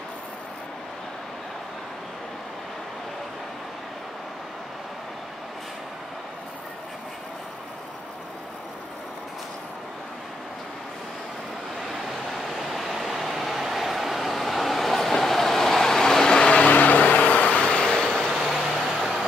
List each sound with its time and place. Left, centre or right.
12.3 s vehicle: centre; by 16.6 s left
16.6 s vehicle: left
17.9 s vehicle: centre
18.3 s vehicle: centre